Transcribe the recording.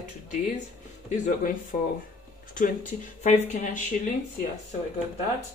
To these were going for 25 Kenyan shillings. Yeah, so I got that.